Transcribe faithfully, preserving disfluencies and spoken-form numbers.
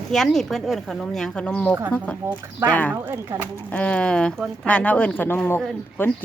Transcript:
เทียนนี่เพิ่นเอิ้นขนมหยังขนมมก ขนมมกบ้านเฮาเอิ้นขนม เออ คนไทย บ้านเฮาเอิ้นขนมมก คน